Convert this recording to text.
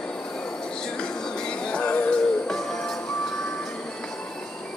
To be heard.